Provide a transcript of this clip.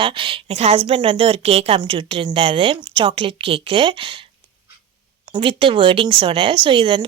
எனக்கு ஹஸ்பண்ட் வந்து ஒரு கேக் அமுச்சு விட்டுருந்தாரு, chocolate cake with வேர்டிங்ஸோட. So இது வந்து.